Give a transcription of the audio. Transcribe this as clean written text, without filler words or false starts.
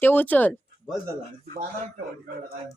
ते उचल. बस झाला. ती बाजारात ठेवायची कळलं काय.